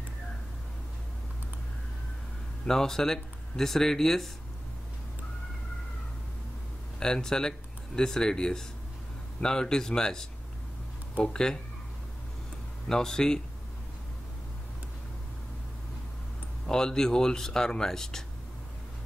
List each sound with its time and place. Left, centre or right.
2.6 s speech: centre
7.0 s speech: centre
11.2 s speech: centre
12.8 s speech: centre
16.6 s speech: centre